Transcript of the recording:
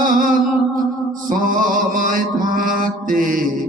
Somoi thakte.